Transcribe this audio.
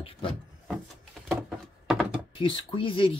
But if you squeeze it